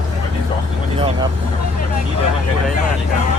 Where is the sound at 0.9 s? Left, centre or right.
Centre.